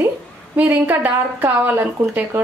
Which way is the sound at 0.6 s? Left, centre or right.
Right.